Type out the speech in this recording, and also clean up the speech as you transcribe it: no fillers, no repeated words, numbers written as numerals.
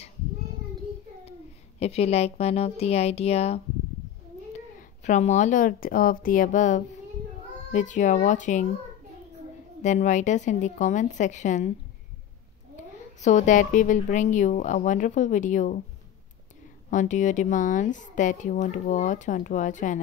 If you like one of the idea from all of the above which you are watching, then write us in the comment section so that we will bring you a wonderful video onto your demands that you want to watch onto our channel.